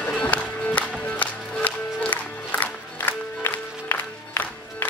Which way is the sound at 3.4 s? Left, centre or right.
Left.